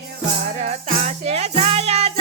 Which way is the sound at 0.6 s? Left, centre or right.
Right.